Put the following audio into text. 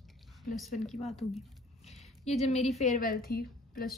+1 की बात होगी। ये जब मेरी फेयरवेल थी प्लस।